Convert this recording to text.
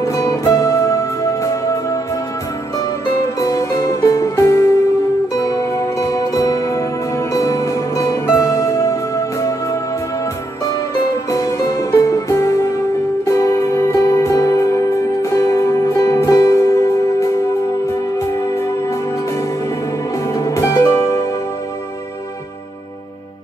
(no speech)